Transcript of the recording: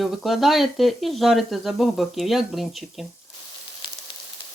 Викладаєте і жарите з обох боків, як блинчики.